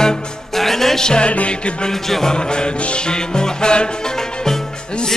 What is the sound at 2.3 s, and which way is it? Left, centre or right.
Music, left.